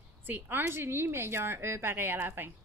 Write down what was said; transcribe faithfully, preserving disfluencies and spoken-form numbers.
C'est un génie, mais il y a un E pareil à la fin.